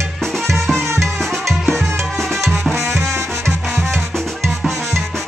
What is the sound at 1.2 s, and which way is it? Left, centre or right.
Music, centre.